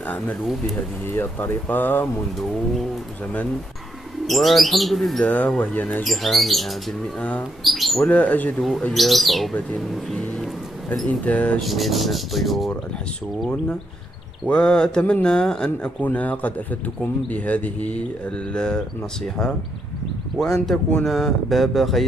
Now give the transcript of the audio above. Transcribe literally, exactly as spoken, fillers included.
أعمل بهذه الطريقة منذ زمن، والحمد لله وهي ناجحة مئة بالمئة، ولا أجد أي صعوبة في الإنتاج من طيور الحسون. وأتمنى أن أكون قد أفدتكم بهذه النصيحة، وأن تكون باب خير.